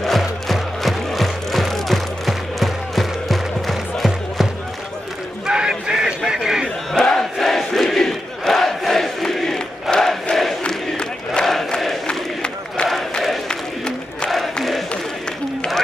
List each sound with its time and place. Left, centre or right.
0.2 s music: centre
5.5 s a sound: centre
7.0 s crowd: centre
10.6 s crowd: centre
12.1 s battle cry: centre
13.5 s crowd: centre
14.3 s battle cry: centre